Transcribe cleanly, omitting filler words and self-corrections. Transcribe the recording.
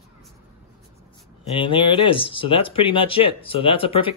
And there it is. So that's pretty much it. So that's a perfect